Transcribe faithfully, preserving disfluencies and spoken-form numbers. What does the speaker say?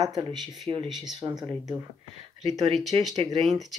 Tatălui și Fiului și Sfântului Duh. Ritoricește grăind.